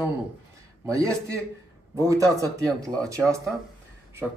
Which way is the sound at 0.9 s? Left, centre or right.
Centre.